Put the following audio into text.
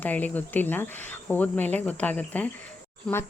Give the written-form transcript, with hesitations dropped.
ಹೇಳಿ ಗೊತ್ತಿಲ್ಲ, ಹೋದ್ಮೇಲೆ ಗೊತ್ತಾಗುತ್ತೆ. ಮತ್ತು.